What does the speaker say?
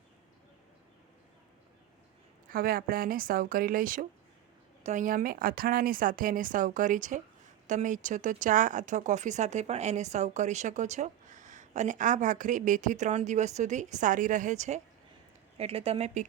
હવે આપણે આને સર્વ કરી લઈશું. તો અહીંયા મેં અથાણાની સાથે એને સર્વ કરી છે. તમે ઈચ્છો તો ચા અથવા કોફી સાથે પણ એને સર્વ કરી શકો છો. અને આ ભાખરી 2થી 3 દિવસ સુધી સારી રહે છે, એટલે તમે.